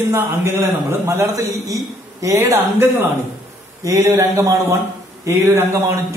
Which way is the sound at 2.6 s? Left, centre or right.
Right.